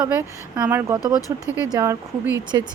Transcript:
তবে আমার গত বছর থেকে যাওয়ার খুবই ইচ্ছে।